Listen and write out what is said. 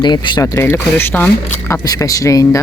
74 lira 50 kuruştan 65 liraya indi.